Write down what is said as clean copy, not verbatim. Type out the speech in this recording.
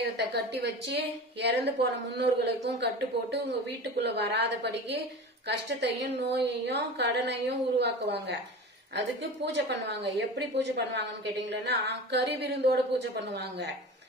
கட்டி வச்சு இறந்து போன முன்னோர்களுக்கும் கட்டு போட்டு உங்க வீட்டுக்குள்ள வராதபடிக்கு கஷ்டத்தையும் நோயையும் கடனையும் உருவாக்குவாங்க. அதுக்கு பூஜை பண்ணுவாங்க. எப்படி பூஜை பண்ணுவாங்கன்னு கேட்டீங்கன்னா, கறி விருந்தோட பூஜை பண்ணுவாங்க.